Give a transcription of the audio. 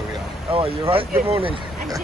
How are you? All right? Good morning.